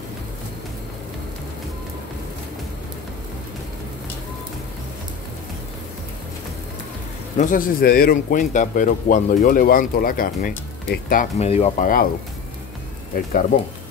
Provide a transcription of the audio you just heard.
No sé si se dieron cuenta, pero cuando yo levanto la carne está medio apagado el carbón.